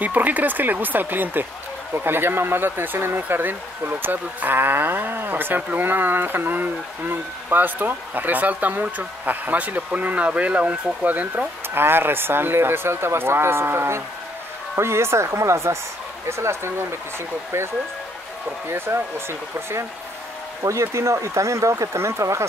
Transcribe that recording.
¿Y por qué crees que le gusta al cliente? Porque le llama más la atención en un jardín colocarlo. Ah, por ejemplo, una naranja en un pasto resalta mucho. Más si le pone una vela o un foco adentro. Ah, resalta. Le resalta bastante a su jardín. Oye, ¿y esa cómo las das? Esas las tengo en 25 pesos por pieza o 5 por 100. Oye, Tino, y también veo que también trabajas